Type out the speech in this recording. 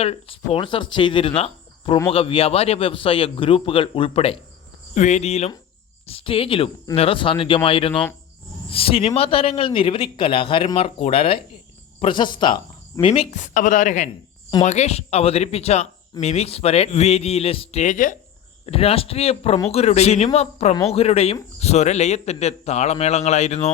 Sponsor ചെയ്തിരുന്ന പ്രമുഖ വ്യാപാര വ്യവസായ ഗ്രൂപ്പുകൾ ഉൾപ്പെടെ വേദിയിലും സ്റ്റേജിലും നിറസാന്നിധ്യമായിരുന്നു. സിനിമാ താരങ്ങൾ, നിരവധി കലാകാരന്മാർ, കൂടാതെ പ്രശസ്ത മിമിക്സ് അവതാരകൻ മഹേഷ് അവതരിപ്പിച്ച മിമിക്സ് പരേഡ് വേദിയിലെ സ്റ്റേജ് രാഷ്ട്രീയ പ്രമുഖരുടെയും സിനിമ പ്രമുഖരുടെയും സ്വരലയത്തിന്റെ താളമേളങ്ങളായിരുന്നു.